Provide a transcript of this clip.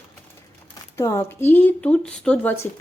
Так, і тут 125.